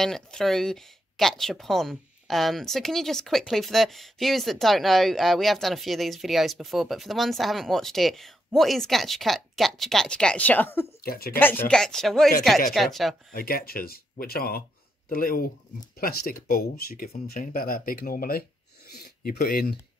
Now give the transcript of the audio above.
Through Gachapon. So can you just quickly, for the viewers that don't know, we have done a few of these videos before, but for the ones that haven't watched it, what is Gacha Gacha Gacha Gacha? Gacha Gacha Gacha. What is Gacha Gacha? Gachas, which are the little plastic balls you get from the machine, about that big normally. You put in